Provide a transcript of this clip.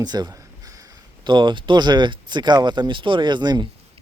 То теж цікава там історія з ним.